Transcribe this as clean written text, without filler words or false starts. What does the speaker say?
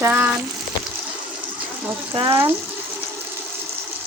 Muskan, Muskan.